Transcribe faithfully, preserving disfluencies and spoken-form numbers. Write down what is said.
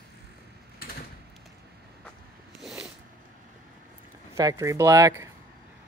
Factory black.